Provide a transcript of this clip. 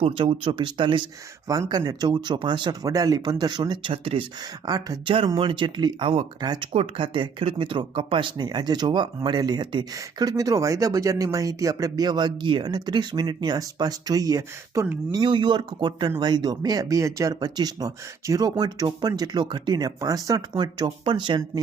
1445, વાંકાનેર 1465, વડાલી 1536. 8000 મણ જેટલી આવક રાજકોટ ખાતે ખેડૂત મિત્રો કપાસની આજે જોવા મળેલી હતી. ખેડૂત મિત્રો, વાયદા બજારની માહિતી આપણે 2 વાગ્યે અને 30 મિનિટની આસપાસ જોઈએ તો New York cotton વાયદો મે 2025નો 0.54 જેટલો ઘટીને 65.54 સેન્ટની.